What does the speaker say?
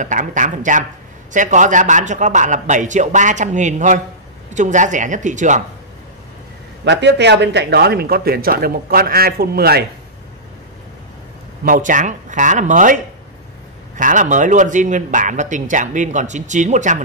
Là 88%. Sẽ có giá bán cho các bạn là 7.300.000 thôi. Nói chung giá rẻ nhất thị trường. Và tiếp theo bên cạnh đó thì mình có tuyển chọn được một con iPhone 10 màu trắng khá là mới. Khá là mới luôn, zin nguyên bản và tình trạng pin còn 99 100%.